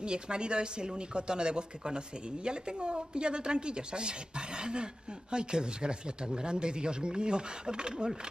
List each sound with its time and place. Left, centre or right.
0.0 s speech: right